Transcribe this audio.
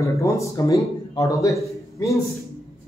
Electrons coming out of the means.